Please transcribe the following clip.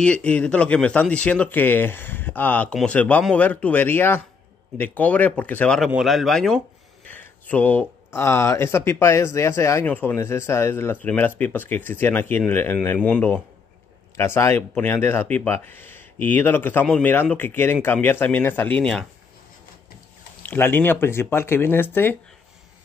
Y ahorita lo que me están diciendo que como se va a mover tubería de cobre porque se va a remodelar el baño. So, esta pipa es de hace años, jóvenes. Esa es de las primeras pipas que existían aquí en el mundo. Casai ponían de esa pipa. Y de lo que estamos mirando que quieren cambiar también esta línea. La línea principal que viene este.